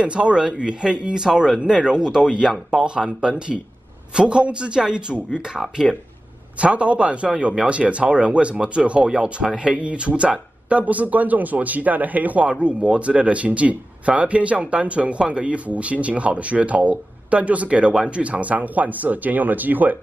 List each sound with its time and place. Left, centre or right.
0.0 s speech: right
5.9 s speech: centre
6.6 s speech: right